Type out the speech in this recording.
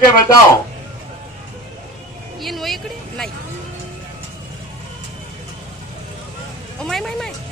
बताओ. येईन वय इकडे नाही. ओ my my my.